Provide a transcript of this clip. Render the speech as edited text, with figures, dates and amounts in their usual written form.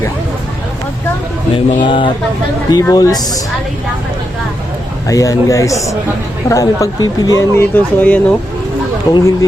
May mga Pebbles. Ayan guys. Marami pagpipilian dito. So ayan oh. Kung hindi